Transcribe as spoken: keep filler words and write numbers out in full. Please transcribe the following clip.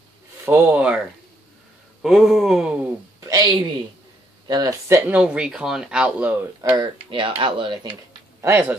Four. Ooh, baby. Got a Sentinel Recon Outload. Or, yeah, Outload, I think. I think that's what